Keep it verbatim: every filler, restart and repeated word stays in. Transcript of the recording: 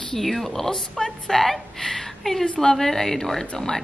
Cute little sweat set. I just love it. I adore it so much.